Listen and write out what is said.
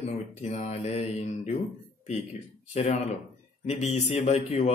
104 into PQ, ശരിയാണല്ലോ. ഇനി BC by QR.